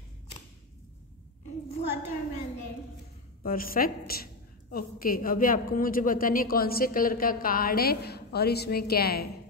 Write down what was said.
Watermelon. Perfect. Okay, अभी आपको मुझे बतानी है कौन से कलर का कार्ड है और इसमें क्या है।